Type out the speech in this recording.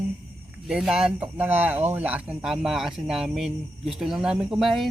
Then naantok na nga ako, lakas ng tama kasi namin. Gusto lang namin kumain.